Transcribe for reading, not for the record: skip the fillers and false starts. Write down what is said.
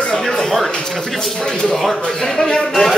Near the heart. I think it's spreading to the heart right now. Anybody have a knife?